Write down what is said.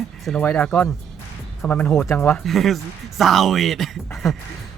Snow White Dragon ทำไมมันโหดจังวะ ซาเวด